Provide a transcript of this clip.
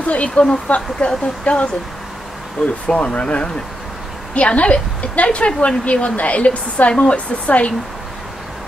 I thought you'd gone off up the garden. Oh, you're flying around now, aren't you? Yeah, I know it. No to every one of you on there, it looks the same. Oh, it's the same.